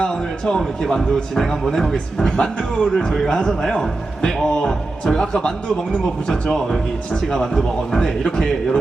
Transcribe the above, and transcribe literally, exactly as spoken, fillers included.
오늘 처음 이렇게 만두 진행 한번 해보겠습니다. 만두를 저희가 하잖아요. 네. 어, 저희 아까 만두 먹는 거 보셨죠? 여기 치치가 만두 먹었는데 이렇게 여러분.